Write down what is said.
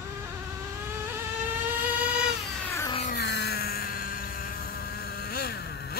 (no speech)